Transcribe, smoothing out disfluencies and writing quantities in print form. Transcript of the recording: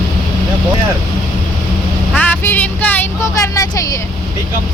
मैं बहुत यार. हाँ, फिर इनको करना चाहिए. Become.